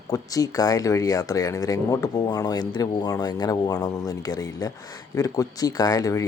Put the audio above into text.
കൊച്ചി കായൽ വഴി യാത്രയാണ്. ഇവരെങ്ങോട്ട് പോവുകയാണോ, എന്തിനു പോവുകയാണോ, എങ്ങനെ പോവുകയാണോ എന്നൊന്നും എനിക്കറിയില്ല. ഇവർ കൊച്ചി കായൽ വഴി.